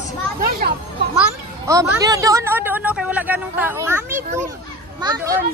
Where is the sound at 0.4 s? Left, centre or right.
Right.